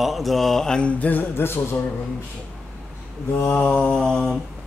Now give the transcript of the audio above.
And this was a revolution. The